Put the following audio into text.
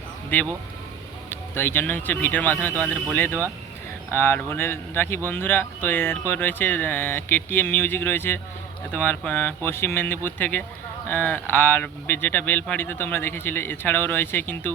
দেবো। তো এই জন্য হচ্ছে ভিডিওর মাধ্যমে তোমাদের বলে দেওয়া। আর বলে রাখি বন্ধুরা, তো এরপর রয়েছে কেটিএম মিউজিক রয়েছে তোমার পশ্চিম মেদিনীপুর থেকে, আর যেটা বেলপাহাড়িতে তোমরা দেখেছিলে। এছাড়াও রয়েছে কিন্তু।